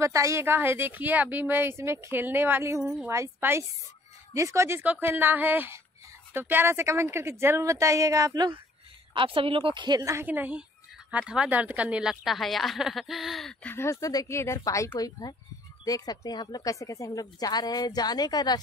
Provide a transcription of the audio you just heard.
बताइएगा। है देखिए अभी मैं इसमें खेलने वाली हूँ वाइस पाइस। जिसको जिसको खेलना है तो प्यारा से कमेंट करके ज़रूर बताइएगा आप लोग। आप सभी लोग को खेलना है कि नहीं? हाथवा दर्द करने लगता है यार। तो दोस्तों देखिए इधर पाइप वाइप है, देख सकते हैं आप लोग कैसे कैसे हम लोग जा रहे हैं। जाने का रास्ता।